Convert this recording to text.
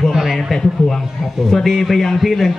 พวงมาลัยน้ำใจทุกพวง สวัสดีไปยังพี่เรือน